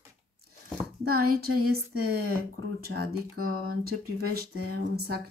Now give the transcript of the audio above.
Da, aici este crucea, adică în ce privește un sacrificiu.